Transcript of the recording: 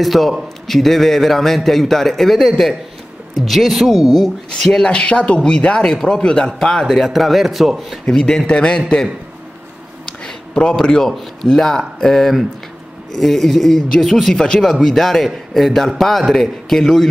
Questo ci deve veramente aiutare. E vedete, Gesù si è lasciato guidare proprio dal Padre attraverso evidentemente proprio Gesù si faceva guidare dal Padre che lo